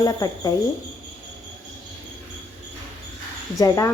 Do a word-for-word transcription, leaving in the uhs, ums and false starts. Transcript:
பட்டை, ஜடா.